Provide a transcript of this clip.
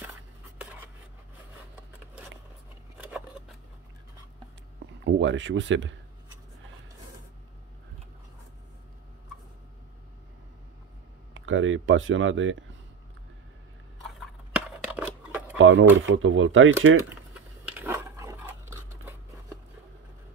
Are și USB. Care e pasionat de panouri fotovoltaice.